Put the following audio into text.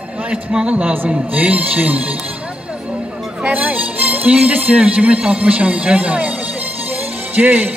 Qayıtmağı lazım deyil ki indi. İndi sevgimi tapmışam gözəl. Gey.